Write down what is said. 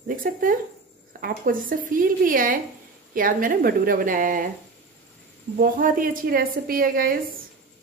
देख सकते हैं, आपको जिससे फील भी आए कि आज मैंने भटूरा बनाया है। बहुत ही अच्छी रेसिपी है गाइस।